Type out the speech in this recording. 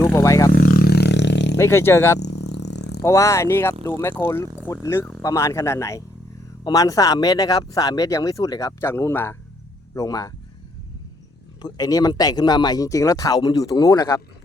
รูปเอาไว้ครับ ไม่เคยเจอครับ เพราะว่าอันนี้ครับดูแมคโครขุดลึกประมาณขนาดไหน ประมาณ3 เมตรนะครับ3 เมตรยังไม่สุดเลยครับ จากนู้นมา ลงมา ไอ้นี่มันแตกขึ้นมาใหม่จริงๆ แล้วเถามันอยู่ตรงนู้นนะครับ